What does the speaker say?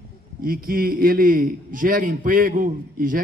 E que ele gere emprego e gere